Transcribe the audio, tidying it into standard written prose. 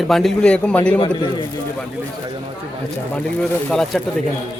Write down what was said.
বান্ডিলগুলো এরকম বান্ডিলের মধ্যে পেয়ে যাবেন। এই যে বান্ডিলেই সাজানো আছে। আচ্ছা, বান্ডিলগুলোর কালার চার্টটা দেখে নেন।